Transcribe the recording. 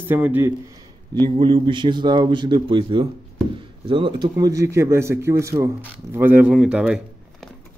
Sistema de engolir o bichinho e soltar o bichinho depois, entendeu? Mas eu tô com medo de quebrar isso aqui, ver se eu vou fazer ela vomitar, vai.